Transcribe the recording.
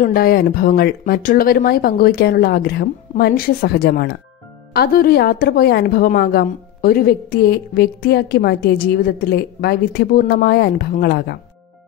ഉണ്ടായ അനുഭവങ്ങൾ മറ്റുള്ളവരുമായി പങ്കുവയ്ക്കാനുള്ള ആഗ്രഹം മനുഷ്യ സഹജമാണ്. അതൊരു യാത്ര പോയ അനുഭവമാകാം, ഒരു വ്യക്തിയെ വ്യക്തിയാക്കി മാറ്റിയ ജീവിതത്തിലെ വൈവിധ്യപൂർണമായ അനുഭവങ്ങളാകാം.